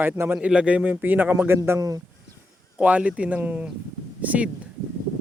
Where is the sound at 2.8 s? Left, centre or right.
Right.